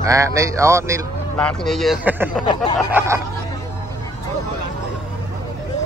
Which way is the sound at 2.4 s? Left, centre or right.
Centre.